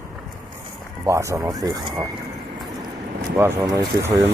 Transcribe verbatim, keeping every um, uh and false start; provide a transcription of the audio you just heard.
Бажано тихого. Бажано і тихої.